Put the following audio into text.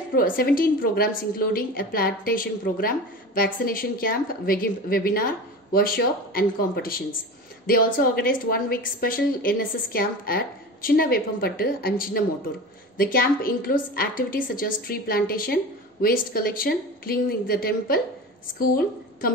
17 programs including a plantation program, vaccination camp, webinar, workshop and competitions. They also organized 1 week special NSS camp at Chinna Veppampattu and Chinna Motor. The camp includes activities such as tree plantation, waste collection, cleaning the temple, school,